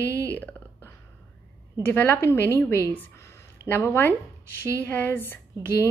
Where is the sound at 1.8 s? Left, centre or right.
Left.